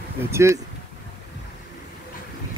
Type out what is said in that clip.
That's it.